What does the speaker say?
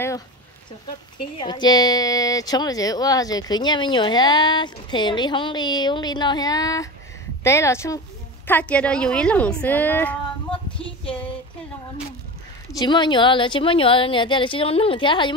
Chế chống là chế qua rồi cứ nhà mình nhỏ ha thì đi không đi uống đi nó ha té là xong tha chế đó vui lòng sư chỉ mà nhỏ là chỉ mà nhỏ nè, té là chỉ trong nông thế hay.